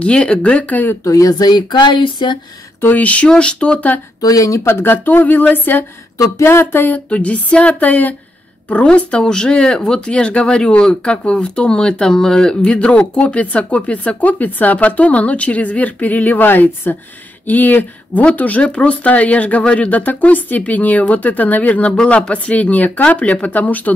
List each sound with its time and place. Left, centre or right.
0.0 s speech: left
2.8 s speech: left
4.6 s speech: left
6.1 s speech: left
6.4 s speech: left
8.8 s speech: centre
21.9 s speech: left